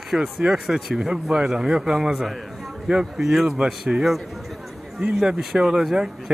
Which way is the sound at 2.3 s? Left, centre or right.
Centre.